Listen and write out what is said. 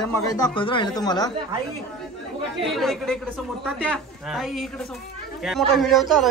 मग दाखवत राहिलं तुम्हाला. इकडे इकडे इकडे समोर तात्या, ताई इकडे समोर. मोठा व्हिडिओ चालू.